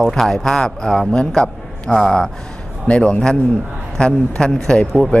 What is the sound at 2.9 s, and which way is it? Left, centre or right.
A man's voice, left.